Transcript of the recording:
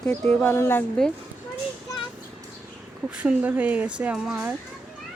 খেতেও ভালো লাগবে। খুব সুন্দর হয়ে গেছে আমার।